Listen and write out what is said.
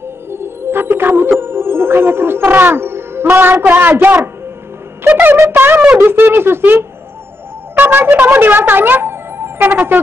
Tapi kamu tuh bukannya terus terang, malahan kurang ajar. Kita ini tamu di sini, Susi. Kapan sih kamu dewasanya? Karena kecil.